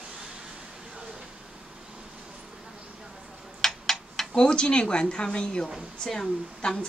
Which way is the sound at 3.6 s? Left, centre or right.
Centre.